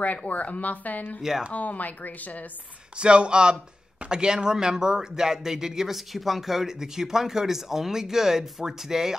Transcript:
Bread or a muffin. Yeah. Oh my gracious. So, again, remember that they did give us a coupon code. The coupon code is only good for today,